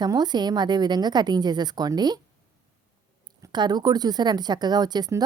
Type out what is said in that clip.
Same అదే విధంగా cutting చేసేసుకోండి. కరువు కూడా చూసారు ఎంత చక్కగా వచ్చేసిందో.